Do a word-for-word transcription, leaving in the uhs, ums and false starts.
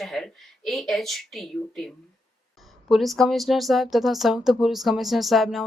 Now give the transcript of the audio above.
શહેર AHTU team. Police commissioner સાહેબ તથા સંયુક્ત પોલીસ કમિશનર સાહેબના.